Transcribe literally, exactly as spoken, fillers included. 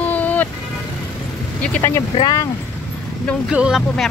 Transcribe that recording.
Yuk kita nyebrang. Nunggu lampu merah.